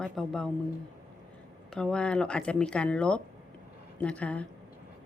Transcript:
วาดเบาๆมือ เพราะว่าเราอาจจะมีการลบ นะคะ